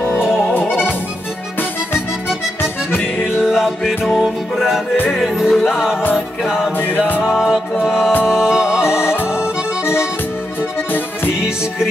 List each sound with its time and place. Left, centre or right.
0.0 s music: left
3.4 s music: centre